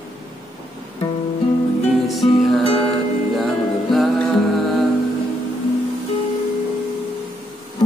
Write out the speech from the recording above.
Mengisi hari yang lelah.